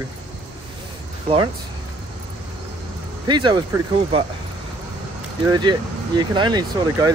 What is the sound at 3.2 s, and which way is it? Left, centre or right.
Speech, centre.